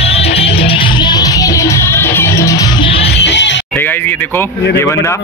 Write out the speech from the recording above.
Hey guys ये देखो, ये बंदा।